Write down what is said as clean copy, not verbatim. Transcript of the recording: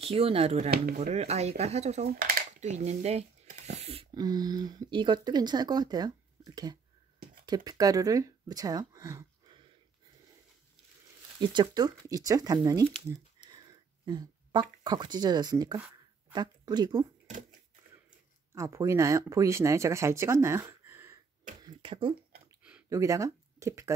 기오나루라는 거를 아이가 사줘서 그것도 있는데 이것도 괜찮을 것 같아요. 이렇게 계피가루를 묻혀요. 이쪽도 있죠? 단면이 빡 하고 찢어졌으니까 딱 뿌리고, 아, 보이나요? 보이시나요? 제가 잘 찍었나요? 이렇게 하고 여기다가 계피가루.